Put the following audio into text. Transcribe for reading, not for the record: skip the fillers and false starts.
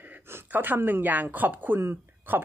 เขาทำหนึ่งอย่างขอบคุณ